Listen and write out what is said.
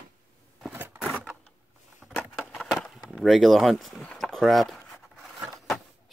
Regular hunt crap.